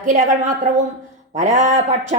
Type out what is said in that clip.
കിലകൾ മാത്രവും പല പക്ഷ.